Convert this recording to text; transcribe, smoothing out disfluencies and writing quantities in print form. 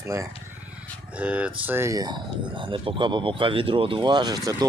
Не, це є, не поки, бо поки відро одважиш, це.